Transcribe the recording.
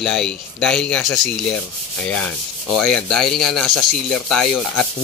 Dahil nga sa sealer. Ayan. O ayan, dahil nga nasa sealer tayo at